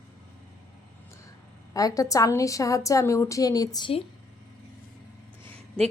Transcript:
একটা চালনির সাহায্যে আমি উঠিয়ে নিচ্ছি।